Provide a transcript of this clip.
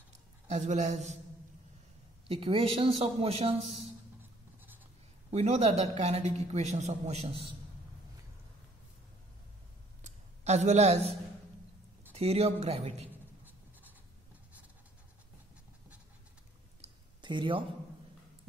As well as equations of motions. We know that kinetic equations of motions, as well as theory of gravity. Theory of